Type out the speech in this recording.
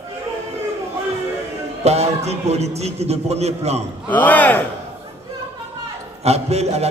Parti politique de premier plan. Ouais. Appel à la